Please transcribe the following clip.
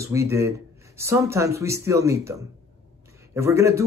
We did, sometimes we still need them. If we're going to do